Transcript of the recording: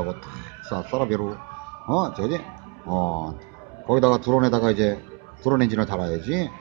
탁 쏴, 쏘라비루. 저기, 거기다가 드론에다가 이제 드론 엔진을 달아야지.